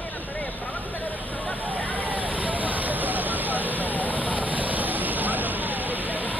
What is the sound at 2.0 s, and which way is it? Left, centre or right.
Fire, right.